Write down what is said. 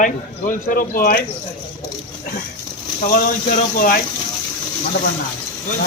200 रुपये, 225 रुपये.